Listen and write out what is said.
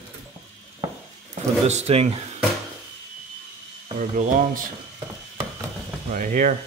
Put this thing where it belongs, right here.